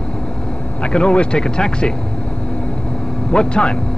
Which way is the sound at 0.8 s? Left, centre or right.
Centre.